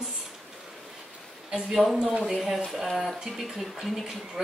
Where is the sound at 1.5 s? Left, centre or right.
Centre.